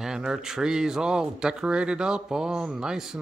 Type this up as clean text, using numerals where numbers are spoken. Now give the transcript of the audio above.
And our tree's all decorated up, all nice and